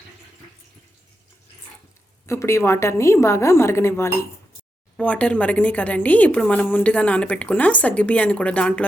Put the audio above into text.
ఇప్పుడు ఈ వాటర్ని బాగా మరగనివ్వాలి. వాటర్ మరగనే కదండి. ఇప్పుడు మనం ముందుగా నానబెట్టుకున్న సగ్గుబియ్యాన్ని కూడా దాంట్లో